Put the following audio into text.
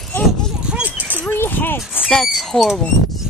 And it has 3 heads. That's horrible.